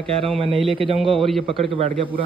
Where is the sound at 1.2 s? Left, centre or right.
Centre.